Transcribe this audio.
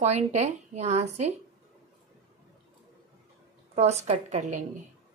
Point है यहाँ से क्रॉस कट कर लेंगे।